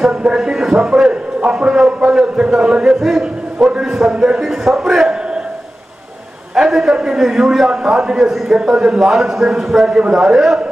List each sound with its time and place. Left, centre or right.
0.2 s a man's voice: centre
1.4 s a sound: centre
4.4 s a man's voice: centre
6.5 s a man's voice: centre